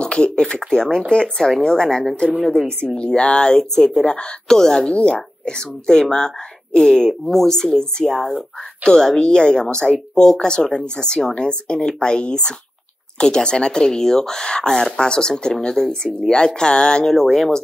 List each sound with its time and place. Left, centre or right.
0.0 s a sound: left
0.4 s speech: centre
3.2 s speech: left
3.5 s speech: centre
4.0 s speech: left
17.1 s speech: centre